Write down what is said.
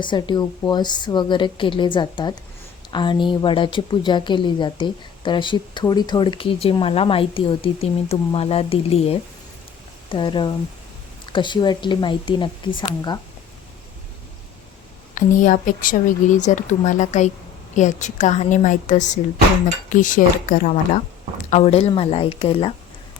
साठी उपवास वगैरे केले जातात आणि वडाची पूजा केली जाते. तर अशी थोडी थोडकी जी मला माहिती होती ती मी तुम्हाला दिली आहे. तर कशी वाटली माहिती नक्की सांगा. आणि यापेक्षा वेगळी जर तुम्हाला काही याची कहाणी माहीत असेल तर नक्की शेअर करा, मला आवडेल मला ऐकायला.